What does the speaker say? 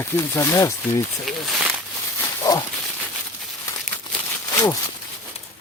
Як він замерз, дивіться. О! О!